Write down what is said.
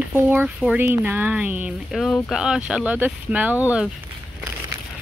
$4.49. Oh gosh, I love the smell of